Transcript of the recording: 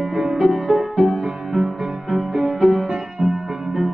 (no speech)